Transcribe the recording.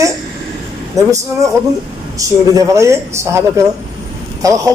Nobi sallallahu alaihi wasallam hodún siñuri de félaiye sahaba keram. Tará hóbor